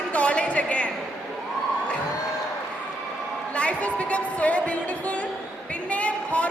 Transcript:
College again. Life has become so beautiful. പിന്നെ.